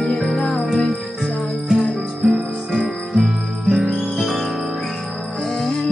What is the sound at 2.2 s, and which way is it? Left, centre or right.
Music, centre.